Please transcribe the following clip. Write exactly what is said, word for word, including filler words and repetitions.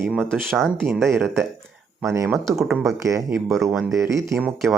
ಮತ್ತು ಶಾಂತಿಯಿಂದ ಇರುತ್ತೆ. ಮನೆ ಮತ್ತು ಕುಟುಂಬಕ್ಕೆ ಇಬ್ಬರು ಒಂದೇ ರೀತಿ ಮುಖ್ಯವಾಗಿ.